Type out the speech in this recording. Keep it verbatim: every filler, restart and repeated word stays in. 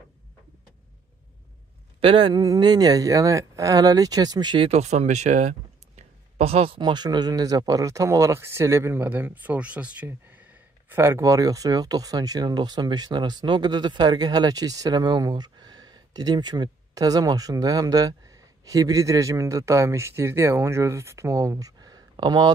Belə neyniyək? Yəni hələlik keçmişik doxsan beşə. Baxaq maşın özünü necə aparır. Tam olaraq hiss eləyə bilmədim. Soruşsaz ki, fərq var yoxsa yox doxsan iki ilə doxsan beşin arasında. O qədər də fərqi hələ ki hiss eləmək olmur. Dediyim kimi təzə maşındır, həm də hibrid rejimində daimi işləyir deyə ona görə də tutmaq olmur. Amma